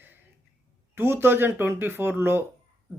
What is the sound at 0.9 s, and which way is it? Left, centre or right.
Speech, right.